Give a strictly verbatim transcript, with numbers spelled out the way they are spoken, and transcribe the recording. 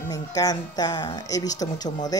Me encanta, he visto muchos modelos.